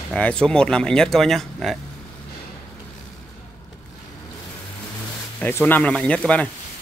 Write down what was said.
Đấy, số 1 là mạnh nhất các bác nhá. Đấy. Đấy, số 5 là mạnh nhất các bác này.